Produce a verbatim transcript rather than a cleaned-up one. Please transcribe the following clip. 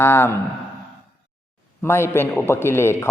าม ไม่เป็นอุปกิเลส